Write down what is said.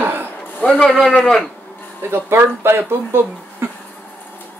Run, run, run, run, run! They got burned by a boom boom.